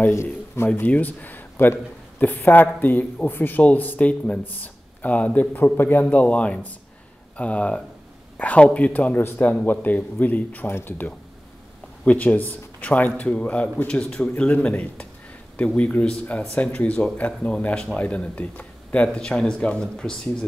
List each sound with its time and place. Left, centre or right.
0.1 s a man's voice: left
0.7 s speech: left
14.5 s speech: left
19.1 s speech: centre